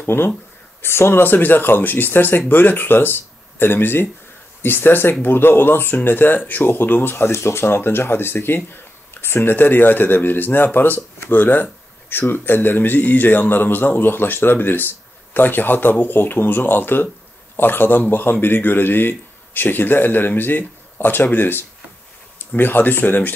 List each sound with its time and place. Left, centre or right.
0.0 s speech: left